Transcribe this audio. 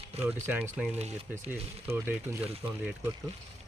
Road sanction అయిందని చెప్పేసి road వేయటం జరుగుతుంది. ఏటుకొట్టు.